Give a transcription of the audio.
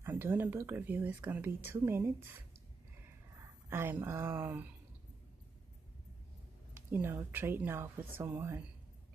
I'm doing a book review. It's gonna be 2 minutes. I'm, trading off with someone.